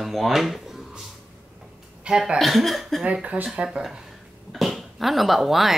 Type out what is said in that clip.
Some wine. Pepper. Red crushed pepper. I don't know about wine.